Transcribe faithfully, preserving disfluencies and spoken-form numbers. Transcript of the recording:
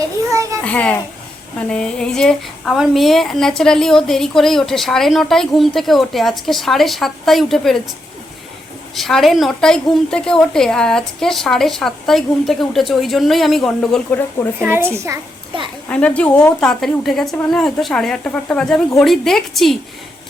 দেরি হয়ে গেছে। হ্যাঁ, মানে এই যে আমার মেয়ে ন্যাচারালি ও দেরি করেই ওঠে, সাড়ে নটায় ঘুম থেকে ওঠে, আজকে সাড়ে সাতটায় উঠে পেরেছে। সাড়ে নটায় ঘুম থেকে ওঠে আর আজকে সাড়ে সাতটায় ঘুম থেকে উঠেছে, ওই জন্যই আমি গন্ডগোল করে করে ফেলেছি। সাড়ে সাতটায়। আমি ভাবছি ও তাড়াতাড়ি উঠে গেছে, মানে হয়তো সাড়ে আটটা ফাটটা বাজে, আমি ঘড়ি দেখছি।